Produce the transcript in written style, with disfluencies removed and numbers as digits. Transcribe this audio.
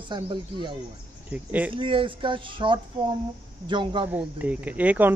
Assemble किया हुआ है। ठीक। इसलिए इसका शॉर्ट फॉर्म जोंगा बोल देते हैं। ठीक है। ये कौन?